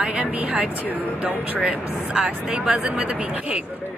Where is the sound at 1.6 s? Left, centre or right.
Right.